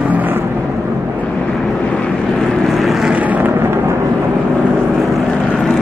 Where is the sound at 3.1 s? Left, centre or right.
Right.